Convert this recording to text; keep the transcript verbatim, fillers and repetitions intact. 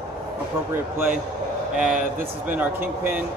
Appropriate play. Uh, this has been our Kingpin.